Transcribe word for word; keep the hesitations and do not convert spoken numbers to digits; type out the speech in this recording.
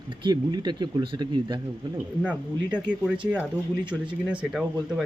কে গুলিটা কে করলো সেটা কি দেখা গেল? না, গুলিটা কে করেছে, আদৌ গুলি চলেছে কিনা সেটাও বলতে পারছি।